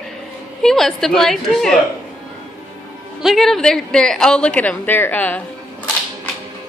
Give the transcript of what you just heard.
He wants to play too. Look at him. They're oh, look at him. They're.